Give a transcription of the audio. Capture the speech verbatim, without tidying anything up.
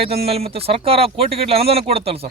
ಅಂದಮೇಲೆ ಮತ್ತೆ ಸರ್ಕಾರ ಕೋಟಿಗಟ್ಟಲೆ ಅನುದಾನ ಕೊಡುತ್ತಲ್ಲ ಸರ್.